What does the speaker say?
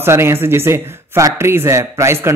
सारे ऐसे जैसे फैक्ट्रीज है, प्राइस।